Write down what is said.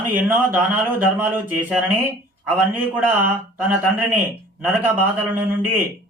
ఎన్నో దానాలు ధర్మాలు చేశానని, అవన్నీ కూడా తన తండ్రిని నరక బాధల నుండి